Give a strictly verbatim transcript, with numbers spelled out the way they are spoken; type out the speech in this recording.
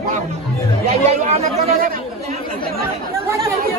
Yaay yaayu Ana Kamara.